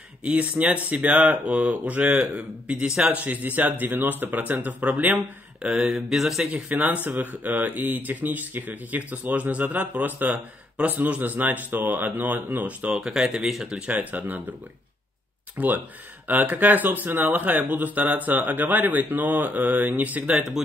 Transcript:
И снять с себя уже 50, 60, 90% проблем безо всяких финансовых и технических и каких-то сложных затрат. Просто нужно знать, что какая-то вещь отличается одна от другой. Вот. Какая, собственно, алаха, я буду стараться оговаривать, но не всегда это будет.